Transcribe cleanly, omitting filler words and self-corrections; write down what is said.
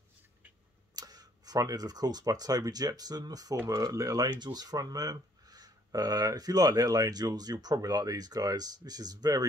Fronted, of course, by Toby Jepson, former Little Angels frontman. If you like Little Angels, you'll probably like these guys. This is very